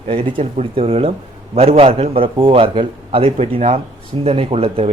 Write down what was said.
எரிச்சல் பிடித்தவர்களும் வருவார்கள், போவார்கள். அதை பற்றி நாம் சிந்தனை கொள்ள தேவை.